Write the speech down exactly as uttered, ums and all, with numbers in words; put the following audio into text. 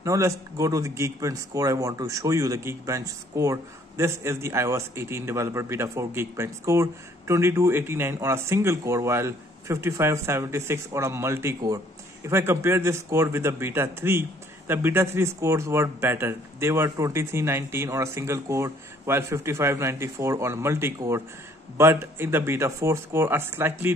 Now let's go to the Geekbench score. I want to show you the Geekbench score. This is the i O S eighteen developer beta four Geekbench score, twenty-two eighty-nine on a single core, while fifty-five seventy-six on a multi-core. If I compare this score with the beta three, the beta three scores were better. They were twenty-three nineteen on a single core, while fifty-five ninety-four on a multi-core. But in the beta four score are slightly